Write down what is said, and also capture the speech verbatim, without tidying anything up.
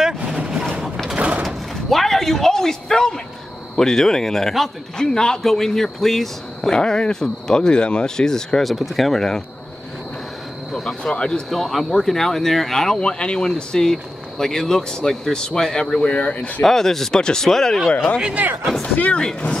Why are you always filming? What are you doing in there? Nothing. Could you not go in here, please? Please. All right, if it bugs you that much, Jesus Christ, I'll put the camera down. Look, I'm sorry. I just don't, I'm working out in there, and I don't want anyone to see, like, it looks like there's sweat everywhere and shit. Oh, there's this bunch of sweat everywhere, huh? In there! I'm serious!